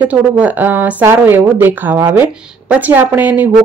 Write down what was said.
કે થોડો સારો એવો દેખાવ આવે. પછી આપણે એની હુક.